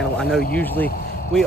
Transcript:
I know usually we